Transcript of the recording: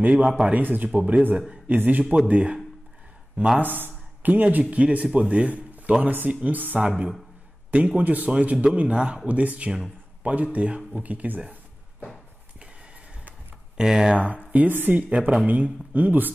Meio a aparências de pobreza exige poder. Mas quem adquire esse poder torna-se um sábio, tem condições de dominar o destino, pode ter o que quiser. Esse é para mim um dos